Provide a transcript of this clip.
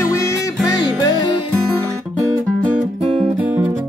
Oui, baby.